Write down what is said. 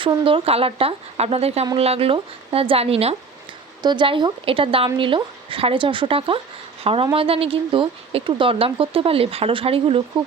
সুন্দর কালারটা, আপনাদের কেমন লাগলো জানি না। তো যাই হোক, এটার দাম নিল 650 টাকা। হাওড়া ময়দানে কিন্তু একটু দরদাম করতে পারলে ভালো শাড়িগুলো খুব।